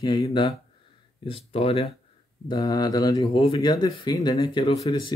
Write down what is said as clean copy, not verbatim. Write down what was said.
Aí da história da Land Rover e a Defender, né, que era oferecida.